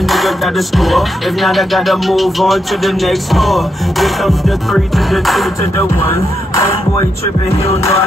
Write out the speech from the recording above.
Nigga gotta score. If not, I gotta move on to the next whore. Here comes the 3 to the 2 to the 1. Homeboy tripping, he don't know.